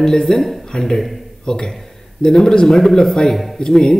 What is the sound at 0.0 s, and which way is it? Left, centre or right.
A man's voice, centre.